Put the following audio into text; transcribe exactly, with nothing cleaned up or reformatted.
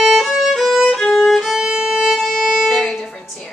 Very different tier.